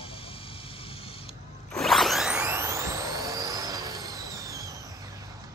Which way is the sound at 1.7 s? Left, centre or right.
Centre.